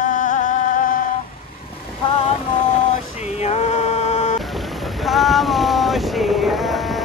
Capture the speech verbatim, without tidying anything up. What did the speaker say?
खामोशियाँ खामोशियाँ।